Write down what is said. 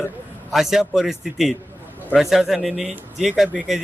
अशा परिस्थितीत प्रशासनाने जे काय बेकायदेशीर.